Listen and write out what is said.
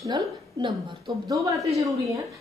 Number. तो दो बातें जरूरी हैं।